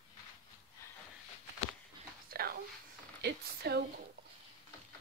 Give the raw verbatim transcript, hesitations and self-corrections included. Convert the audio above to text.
So, it's so cool.